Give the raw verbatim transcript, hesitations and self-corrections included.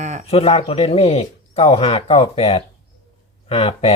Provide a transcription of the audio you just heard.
ชุดล่างตัวเด่นมีเก้าห้าเก้าแปด ห้าแปด